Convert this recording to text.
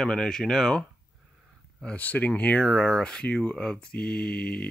And as you know, sitting here are a few of the